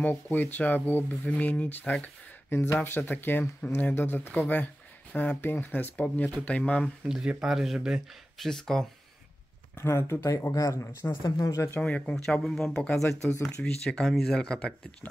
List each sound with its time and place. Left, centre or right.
0.0 s speech: left
2.5 s speech: left
7.1 s speech: centre
8.5 s speech: centre
9.8 s speech: left
11.8 s speech: centre